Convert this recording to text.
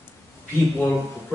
People.